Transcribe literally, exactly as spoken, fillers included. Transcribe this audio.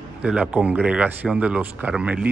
De la Congregación de los Carmelitas.